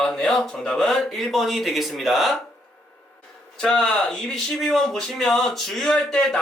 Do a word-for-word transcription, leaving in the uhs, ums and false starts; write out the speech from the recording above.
나왔네요. 정답은 일 번이 되겠습니다. 자, 십이 번 보시면 주유할 때.